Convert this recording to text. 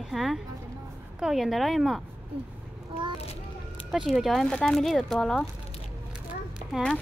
Hả? Có nhận được đó em ạ. Có chỉ cho em bắt ta mới đi được to lo. Hả?